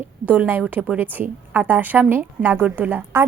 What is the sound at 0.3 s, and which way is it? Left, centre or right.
A woman's voice, right.